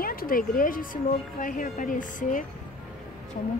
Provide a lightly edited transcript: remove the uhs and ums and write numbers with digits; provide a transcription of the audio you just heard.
Dentro da igreja, esse logo vai reaparecer. Só.